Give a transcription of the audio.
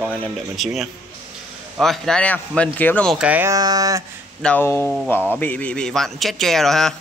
Coi anh em đợi mình xíu nha. Rồi đây anh em, mình kiếm được một cái đầu vỏ bị vặn chết tre rồi ha.